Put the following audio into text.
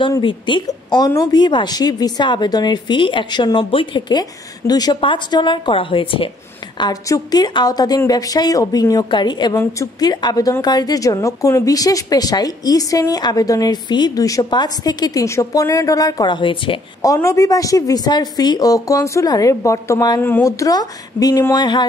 ভিত্তিক অনভিবাসী ভিসা আবেদনের ফি 190 থেকে $205 করা হয়েছে। আর চুক্তির আওতাধীন ব্যবসায়ী ও বিনিয়োগকারী এবং চুক্তির আবেদনকারীদের জন্য কোনো বিশেষ পেশায় ই শ্রেণী আবেদনের ফি 205 থেকে $315 করা হয়েছে। অনভিবাসী ভিসার ফি ও কনসুলারের বর্তমান মুদ্রা বিনিময় হার।